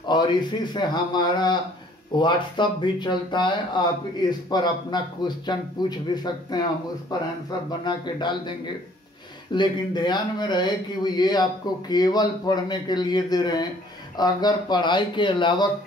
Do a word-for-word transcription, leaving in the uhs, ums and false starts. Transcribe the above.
और इसी से हमारा व्हाट्सएप भी चलता है। आप इस पर अपना क्वेश्चन पूछ भी सकते हैं, हम उस पर आंसर बना के डाल देंगे। लेकिन ध्यान में रहे कि वो ये आपको केवल पढ़ने के लिए दे रहे हैं। अगर पढ़ाई के अलावा।